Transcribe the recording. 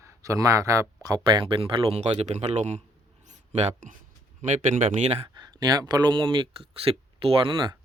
ส่วนมากถ้าเขาแปลงเป็นพัดลมก็จะเป็นพัดลม แบบ ไม่เป็นแบบนี้นะเนี่ยพัดลมก็มี10ตัวนั่นน่ะ